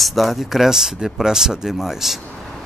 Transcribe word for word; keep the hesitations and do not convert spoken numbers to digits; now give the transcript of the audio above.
Cidade cresce depressa demais.